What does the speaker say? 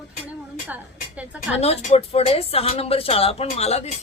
पुणे म्हणून त्यांचा मनोज पोटफोडे, 6 नंबर शाळा. पण मला दिसलं.